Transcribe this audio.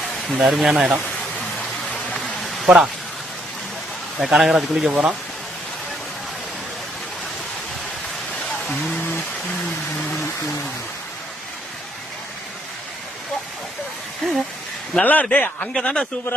இந்த அருமையான இடம். போடா, இந்த கனகராஜ் குளிக்க போறோம். நல்லா இருக்கு. அங்க தாண்டா சூப்பரா.